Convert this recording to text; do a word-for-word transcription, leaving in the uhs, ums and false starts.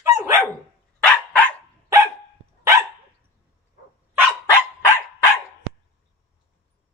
(no speech)